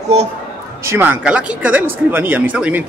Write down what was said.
Ci manca la chicca della scrivania, mi stavo dimenticando.